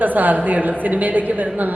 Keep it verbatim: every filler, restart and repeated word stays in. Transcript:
സാധ്യതയുള്ളൂ. സിനിമയിലേക്ക് വരുന്ന.